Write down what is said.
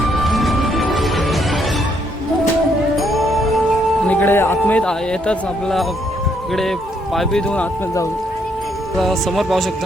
आणि इकडे आतमध्ये येताच आपल्याला इकडे पायपी धुवून आतमध्ये जाऊ. तर समोर पाहू शकता.